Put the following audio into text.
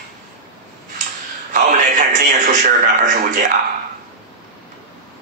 好，我们来看箴言书12章25节啊。